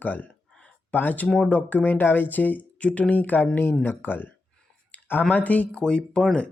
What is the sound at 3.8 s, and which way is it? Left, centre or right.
Speech, left.